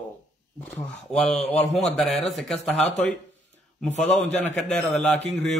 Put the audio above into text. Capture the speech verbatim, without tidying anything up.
Wal wal hunga dareerase kasta haatoy mufado untana ka dheerada, laakiin.